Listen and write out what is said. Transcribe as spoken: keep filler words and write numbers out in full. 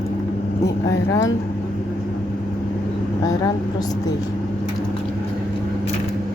І айран, айран простий.